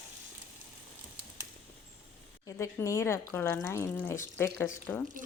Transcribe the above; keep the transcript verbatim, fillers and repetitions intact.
ಇದಕ್ಕೆ ನೀರು ಹಾಕ್ಕೊಳ್ಳೋಣ, ಇನ್ನು ಎಷ್ಟು ಬೇಕಷ್ಟು.